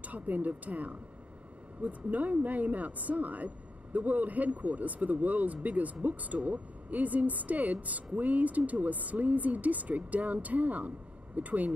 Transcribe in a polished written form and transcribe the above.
Top end of town. With no name outside, the world headquarters for the world's biggest bookstore is instead squeezed into a sleazy district downtown, between